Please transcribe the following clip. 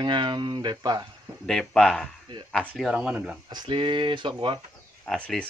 Dengan Depa. Depa. Iya. Asli orang mana, Bang? Asli Suak Goa. Asli.